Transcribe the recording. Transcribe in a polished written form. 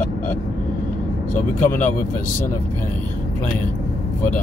So we're coming up with an incentive plan for the